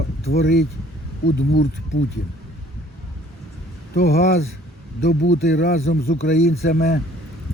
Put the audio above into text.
Творить удмурт Путін. То газ, добутий разом з українцями.